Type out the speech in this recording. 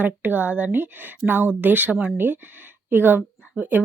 Correct కాదని నా ఉద్దేశం అండి. ఇక.